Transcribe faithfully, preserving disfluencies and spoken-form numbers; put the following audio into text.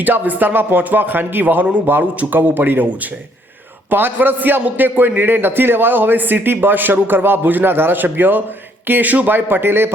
બીજા વિસ્તારમાં પહોંચવા ખાનગી વાહનોનું ભાડું ચૂકવવું પડી રહ્યું છે. પાંચ વર્ષથી આ મુદ્દે કોઈ નિર્ણય નથી લેવાયો. હવે સિટી બસ શરૂ કરવા ભુજના ધારાસભ્ય કેશુભાઈ પટેલે.